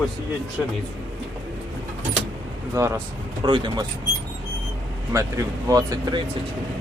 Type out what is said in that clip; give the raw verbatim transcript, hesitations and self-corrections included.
Посіять пшеницю. Зараз пройдемось метрів двадцять-тридцять.